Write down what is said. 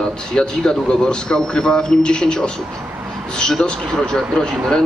Lat Jadwiga Długoborska ukrywała w nim 10 osób z żydowskich rodzin.